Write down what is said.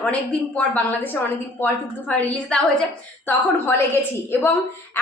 অনেকদিন পর বাংলাদেশে অনেকদিন পর কিন্তু তুফান রিলিজ দেওয়া হয়েছে, তখন হলে গেছি এবং।